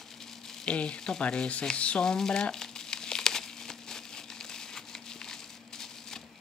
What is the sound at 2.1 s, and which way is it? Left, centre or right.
Crumpling, centre.